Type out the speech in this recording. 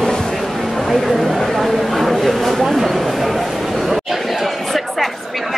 Success, reading.